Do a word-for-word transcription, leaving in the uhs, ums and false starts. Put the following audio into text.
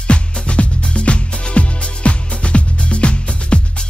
(no speech)